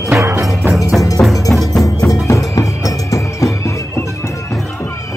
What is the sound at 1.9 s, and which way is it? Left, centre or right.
Music, left.